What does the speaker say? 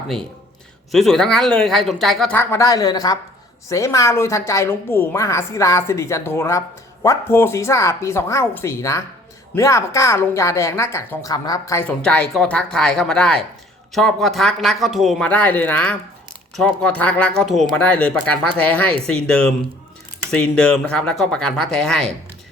นี่ สวยๆทั้งนั้นเลยใครสนใจก็ทักมาได้เลยนะครับ เสมาลุยทันใจหลวงปู่มหาศิลาสิริจันโทนะครับ วัดโพสีสะอาดปี 2564 นะ เนื้ออาปาก้าลงยาแดงหน้ากากทองคำนะครับ ใครสนใจก็ทักทายเข้ามาได้ ชอบก็ทักรักก็โทรมาได้เลยนะ ชอบก็ทักรักก็โทรมาได้เลยประกันพระแท้ให้ซีลเดิม ซีลเดิมนะครับ แล้วก็ประกันพระแท้ให้